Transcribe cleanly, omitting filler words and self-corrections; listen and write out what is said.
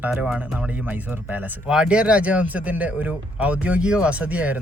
കൊട്ടാരമാണ് നമ്മുടെ ഈ മൈസൂർ പാലസ്. വാഡിയാർ രാജവംശത്തിന്റെ ഒരു ഔദ്യോഗിക വസതിയായിരുന്നു.